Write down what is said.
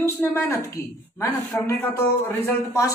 उसने मेहनत की, मेहनत करने का तो रिजल्ट पास।